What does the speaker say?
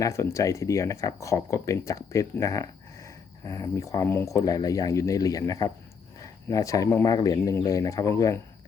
น่าสนใจทีเดียวนะครับ ขอบก็เป็นจักรเพชรนะฮะ มีความมงคลหลาย ๆ อย่างอยู่ในเหรียญนะครับ น่าใช้มาก ๆ เหรียญหนึ่งเลยนะครับเพื่อนๆ